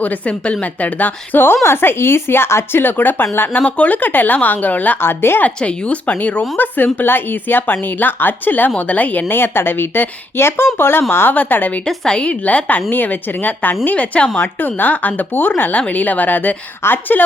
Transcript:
ஒரு simple method தான். சோமாசை ஈஸியாக அச்சில் கூட பண்ணலாம். நம்ம கொழுக்கட்டை எல்லாம் வாங்குறோம்ல, அதே அச்சை யூஸ் பண்ணி ரொம்ப சிம்பிளாக ஈஸியாக பண்ணிடலாம். அச்சில் முதல்ல எண்ணெயை தடவிட்டு எப்பவும் போல் மாவை தடவிட்டு சைடில் தண்ணியை வச்சிருங்க. தண்ணி வச்சா மட்டும்தான் அந்த பூர்ணெல்லாம் வெளியில் வராது. அச்சில்.